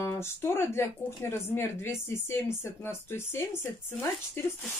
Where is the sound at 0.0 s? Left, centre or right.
Left.